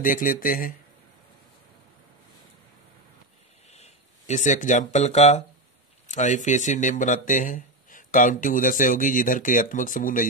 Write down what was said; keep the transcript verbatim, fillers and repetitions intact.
देख लेते हैं। इस एग्जाम्पल का आईयूपीएसी नेम बनाते हैं। काउंटिंग उधर से होगी जिधर क्रियात्मक समूह।